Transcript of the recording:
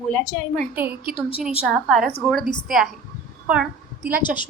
मुलाची आई म्हणते की तुमची निशा फारच गोड दिसते आहे, पण तिला चष्मा.